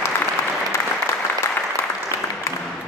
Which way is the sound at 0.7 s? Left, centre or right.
Left.